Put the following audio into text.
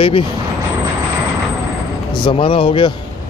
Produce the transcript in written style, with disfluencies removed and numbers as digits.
भी ज़माना हो गया।